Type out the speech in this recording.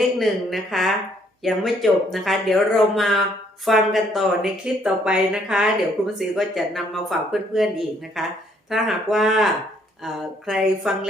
ข1นะคะ ยังไม่จบนะคะ เดี๋ยวเรามาฟังกันต่อในคลิปต่อไปนะคะ เดี๋ยวคุณศรีก็จะนำมาฝากเพื่อนๆอีกนะคะ ถ้าหากว่า ใครฟัง